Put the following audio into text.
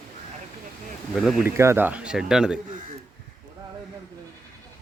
ഇവിടുന്ന് പിടിക്കാതാ ഷെഡാണിത്.